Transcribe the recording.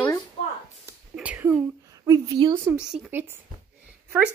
To reveal some secrets. First.